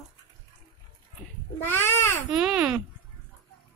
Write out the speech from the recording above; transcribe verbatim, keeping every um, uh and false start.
Ma. Mm.